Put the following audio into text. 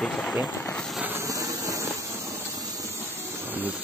देख सकते हैं। ये।